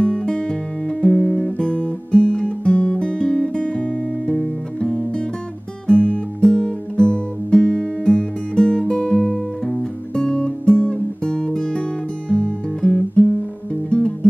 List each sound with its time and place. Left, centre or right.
0.0 s guitar: centre
1.7 s music: centre